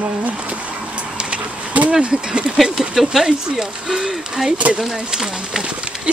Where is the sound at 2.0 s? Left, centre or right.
Right.